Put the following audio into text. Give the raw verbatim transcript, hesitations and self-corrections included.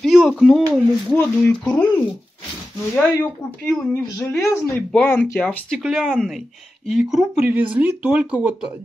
Купила к Новому году икру, но я ее купила не в железной банке, а в стеклянной. И икру привезли только вот.